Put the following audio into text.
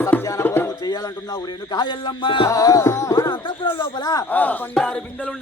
సత్యాన బోనము చేయాలంటున్నావు రేణుకా ఎల్లమ్మ. మన అంతఃపురం లోపల బంగారు బిందెలు.